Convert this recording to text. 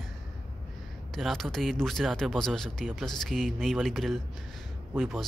तो रात को तो ये दूर से आते हुए बहुत ज़बरदस्त लगती है। प्लस इसकी नई वाली ग्रिल वो भी बहुत।